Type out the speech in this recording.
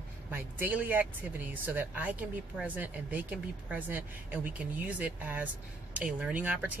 my daily activities so that I can be present and they can be present, and we can use it as a learning opportunity.